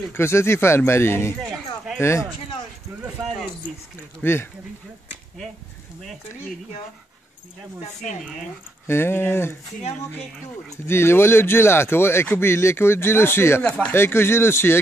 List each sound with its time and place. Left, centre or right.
0.1 s speech: left
4.2 s speech: left
8.8 s speech: left
10.9 s speech: left
13.7 s speech: centre
13.9 s speech: left